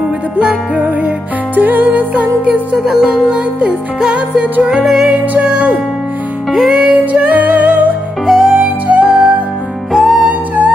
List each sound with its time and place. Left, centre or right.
0.8 s music: right
2.8 s music: centre
4.0 s music: right
4.8 s music: centre
5.4 s music: right
6.5 s music: centre
6.8 s music: right
8.3 s music: centre
10.2 s music: right